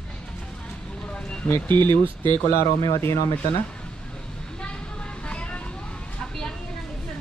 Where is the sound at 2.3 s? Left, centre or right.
Left.